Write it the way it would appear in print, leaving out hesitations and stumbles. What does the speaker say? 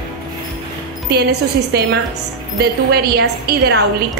Tiene sus sistemas de tuberías hidráulicas.